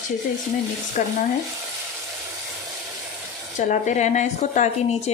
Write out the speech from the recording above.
अच्छे से इसमें मिक्स करना है, चलाते रहना है इसको ताकि नीचे।